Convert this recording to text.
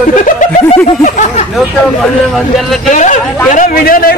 लोग तो बंद कर रहा वीडियो देख।